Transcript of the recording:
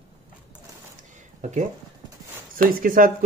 Okay, सो इसके साथ।